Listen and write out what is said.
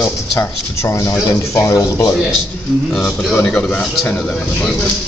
The task to try and identify all the blokes, but I've only got about 10 of them at the moment.